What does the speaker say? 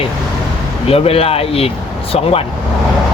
เหลือเวลาอีก 2 วัน